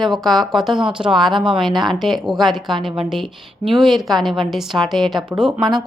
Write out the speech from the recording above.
ఒక కొత్త సంవత్సరం ఆరంభమైన అంటే ఉగాది కానివ్వండి, న్యూ ఇయర్ కానివ్వండి, స్టార్ట్ అయ్యేటప్పుడు మనం.